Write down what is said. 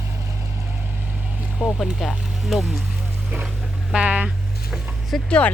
โคเพิ่นกะล่ม ปลา สุดยอด